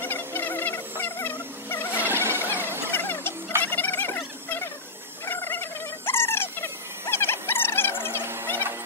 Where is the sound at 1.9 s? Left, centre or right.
Right.